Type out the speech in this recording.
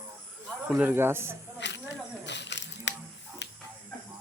ফুলের গাছ।